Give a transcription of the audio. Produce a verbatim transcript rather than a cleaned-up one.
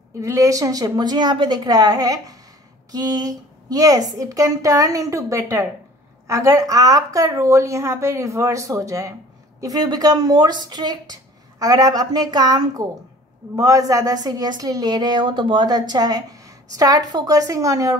Relationship मुझे यहाँ पे दिख रहा है कि yes, it can turn into better अगर आपका रोल यहाँ पे रिवर्स हो जाए। If you become more strict, अगर आप अपने काम को बहुत ज़्यादा सीरियसली ले रहे हो तो बहुत अच्छा है। Start focusing on your।